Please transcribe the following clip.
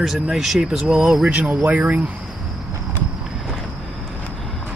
In nice shape as well, all original wiring.